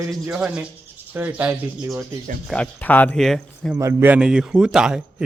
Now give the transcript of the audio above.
જો હોય ને તો એ ટાઈટ એટલી હોતી, કેમ કે આ ઠાર છે. અમારી બેન હજી હુતા હે.